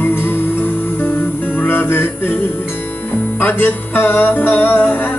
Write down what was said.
裏であげた。